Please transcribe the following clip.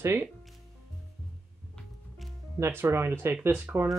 Next, we're going to take this corner